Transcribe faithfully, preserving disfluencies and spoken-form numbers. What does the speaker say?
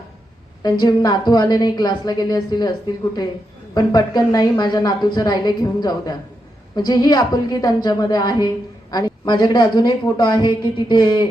त्यांचे नातू आले नाही, क्लासला गेले असतील असतील कुठे, पण पटकन नाही, माझ्या नातूचं राहिले, घेऊन जाऊ द्या. म्हणजे ही आपुलकी त्यांच्यामध्ये आहे. आणि माझ्याकडे अजूनही फोटो आहे की तिथे.